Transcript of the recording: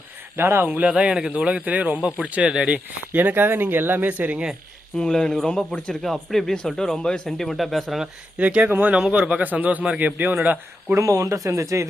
டாடா உங்களை தான் எனக்கு இந்த உலகத்திலேயே ரொம்ப பிடிச்ச டேடி, எனக்காக நீங்கள் எல்லாமே சரிங்க, உங்களை எனக்கு ரொம்ப பிடிச்சிருக்கு அப்படி இப்படின்னு சொல்லிட்டு ரொம்பவே சென்டிமெண்ட்டாக பேசுகிறாங்க. இதை கேட்கும்போது நமக்கு ஒரு பக்கம் சந்தோஷமா இருக்குது. எப்படியோ என்னடா குடும்பம் ஒன்று சேர்ந்துச்சு.